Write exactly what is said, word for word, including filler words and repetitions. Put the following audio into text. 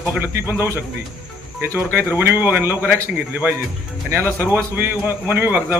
पकडलं ती पण जाऊ शकते. याच्यावर काहीतरी वन विभागाने लवकर ॲक्शन घेतली पाहिजे आणि याला सर्वस्वी वन विभाग.